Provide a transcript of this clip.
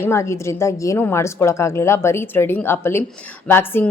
ಆಗಿದ್ರಿಂದ ಏನೂ ಮಾಡಿಸ್ಕೊಳಕ್ಕಾಗಲಿಲ್ಲ. ಬರೀ ಥ್ರೆಡಿಂಗ್, ಅಪ್ಪಲ್ಲಿ ವ್ಯಾಕ್ಸಿಂಗ್.